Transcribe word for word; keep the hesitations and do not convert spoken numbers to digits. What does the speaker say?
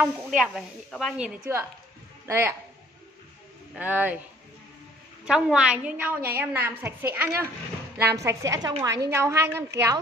Cũng đẹp này, các bác nhìn thấy chưa ạ? Đây ạ. Đây. Trong ngoài như nhau, nhà em làm sạch sẽ nhá. Làm sạch sẽ trong ngoài như nhau, hai ngăn kéo.